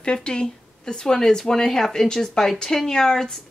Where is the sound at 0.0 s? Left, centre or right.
Left.